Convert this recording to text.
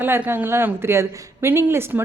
இருக்காங்களா நமக்கு தெரியாது. Winning list.